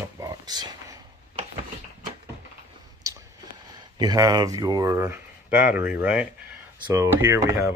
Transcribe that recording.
Box. You have your battery, right? So here we have